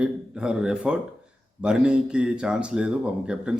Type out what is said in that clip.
Her effort. భరణికి chance లేదు పాపం, captain.